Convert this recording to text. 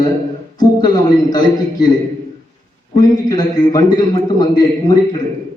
பூக்கள் அவளின் தலைக்கு கீழே குலுங்கி கிடக்கு, வண்டுகள் மட்டும் அங்கே குமுறி கிடக்கு.